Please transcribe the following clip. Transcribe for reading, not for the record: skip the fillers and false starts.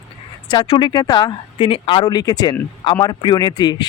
ছাত্রলীগ নেতা তিনি আরও লিখেছেন, আমার প্রিয় নেত্রী।